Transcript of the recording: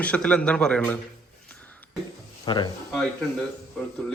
നിമിഷത്തിൽ എന്താണ് പറയാനുള്ളത്? പറയാം. ആയിട്ടുണ്ട് വെളുത്തുള്ളി.